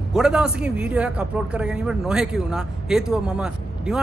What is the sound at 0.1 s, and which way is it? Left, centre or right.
A man's voice, centre.